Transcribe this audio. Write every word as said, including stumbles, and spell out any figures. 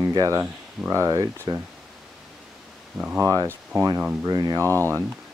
Coolangatta Road to the highest point on Bruny Island.